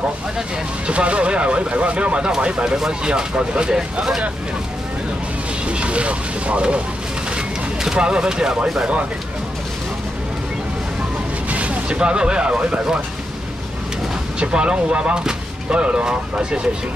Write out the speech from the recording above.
100个要爱无100块，没有买到买100没关系啊，交一块钱。收收的哦，100落，100个要食无100块，100个要爱无100块，100拢有啊吗？都有了吼，来谢谢。